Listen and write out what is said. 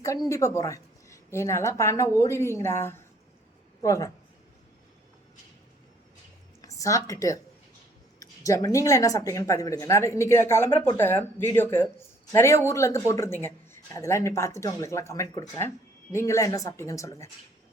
கண்டிப்பாக போகிறேன். ஏன்னாலாம் பாடினா ஓடிவீங்களா? போடுறேன். சாப்பிட்டுட்டு நீங்களும் என்ன சாப்பிட்டீங்கன்னு பதிவிடுங்க. நிறைய இன்றைக்கி கிளம்புற போட்ட வீடியோக்கு நிறைய ஊர்லேருந்து போட்டிருந்தீங்க. அதெல்லாம் இன்னைக்கு பார்த்துட்டு உங்களுக்கெல்லாம் கமெண்ட் கொடுக்குறேன். நீங்களாம் என்ன சாப்பிட்டீங்கன்னு சொல்லுங்கள்.